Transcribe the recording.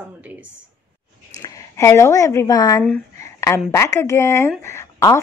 Days. Hello everyone, I'm back again.